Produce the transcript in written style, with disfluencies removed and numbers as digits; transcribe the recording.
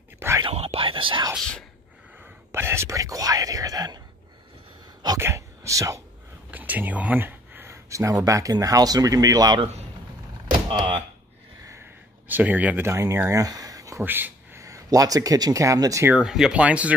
You probably don't want to buy this house, but it is pretty quiet here then. Okay, so continue on. So now we're back in the house and we can be louder. So here you have the dining area. Of course, lots of kitchen cabinets here. The appliances are